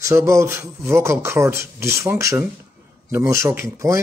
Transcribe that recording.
So about vocal cord dysfunction, the most shocking point.